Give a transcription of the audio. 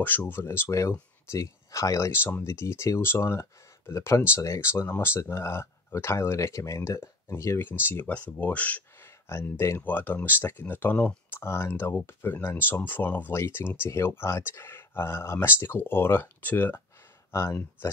Over it as well to highlight some of the details on it. But the prints are excellent, I must admit. I would highly recommend it. And here we can see it with the wash, and then what I've done was stick it in the tunnel, and I will be putting in some form of lighting to help add a mystical aura to it. And this